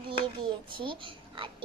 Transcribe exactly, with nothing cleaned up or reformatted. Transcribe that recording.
দিয়ে দিয়েছি। আর।